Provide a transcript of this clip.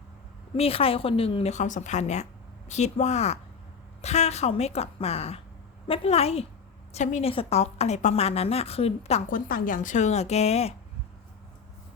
มีใครคนหนึ่งในความสัมพันธ์เนี้ยคิดว่า ถ้าเขาไม่กลับมา ไม่เป็นไร ฉันมีในสต็อกอะไรประมาณนั้นอะคือต่างคนต่างอย่างเชิงอะแก